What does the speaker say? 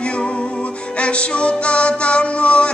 È sciuta d'amore.